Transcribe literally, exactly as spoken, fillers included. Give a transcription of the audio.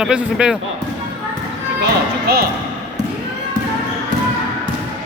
뺄 수 있으면 빼. 쭉 가, 쭉 가.